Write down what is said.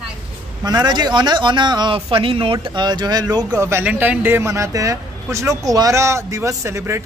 Mannara ji, on a funny note, जो है लोग वैलेंटाइन डे मनाते हैं, कुछ लोग कुंवारा दिवस सेलिब्रेट।